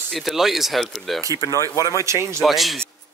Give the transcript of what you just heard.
The light is helping there. Keep an eye. What, I might change the lens.